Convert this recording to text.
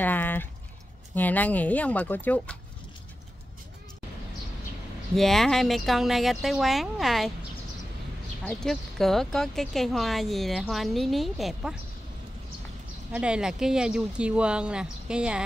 Là ngày nay nghỉ ông bà cô chú. Dạ, hai mẹ con nay ra tới quán rồi. Ở trước cửa có cái cây hoa gì là hoa ní ní đẹp quá. Ở đây là cái Du Chi Quơn nè, cái.